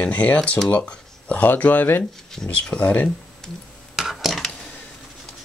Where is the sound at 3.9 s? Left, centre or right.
Centre.